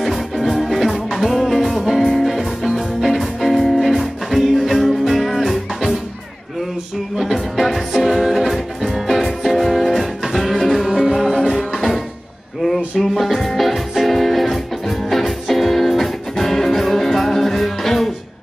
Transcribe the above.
I wanna come home. Feel your body close, close to mine. Feel your body close, close to mine. Feel your body close.